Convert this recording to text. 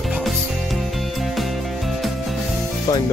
Pops. Find